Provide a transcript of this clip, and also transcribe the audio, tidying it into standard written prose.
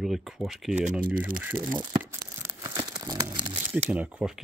Really quirky and unusual shoot 'em up. Speaking of quirky